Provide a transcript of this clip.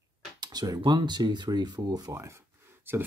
Sorry, 1, 2, 3, 4, 5. So the